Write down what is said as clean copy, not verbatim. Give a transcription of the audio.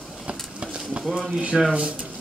Ukłoni się.